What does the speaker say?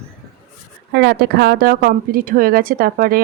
রাতে খাওয়া দাওয়া কমপ্লিট হয়ে গেছে, তারপরে।